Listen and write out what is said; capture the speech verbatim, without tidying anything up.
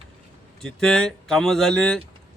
जिथे कामं झाले.